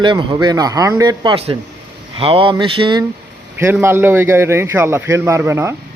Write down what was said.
হবে না, 100%। হাওয়া মেশিন ফেল মারলেও এই গাড়িটা ইনশাআল্লাহ ফেল মারবে না।